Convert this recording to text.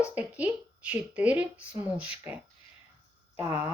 Ось такі 4 смужки. Так.